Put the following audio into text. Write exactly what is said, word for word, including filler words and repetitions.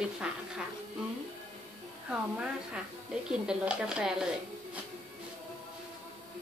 ปิดฝาค่ะอืม หอมมากค่ะ ได้กลิ่นเป็นรสกาแฟเลย